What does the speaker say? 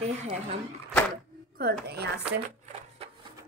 हैं हम, चलो खोलते हैं यहाँ से।